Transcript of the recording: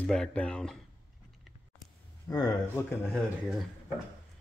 Back down. All right, looking ahead here.